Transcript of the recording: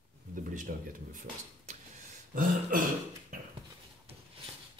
The British don't get to move first.